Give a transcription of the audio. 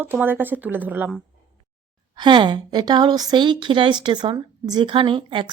তোমাদের কাছে তুলে ধরলাম। হ্যাঁ, এটা হলো সেই ক্ষীরাই স্টেশন যেখানে এক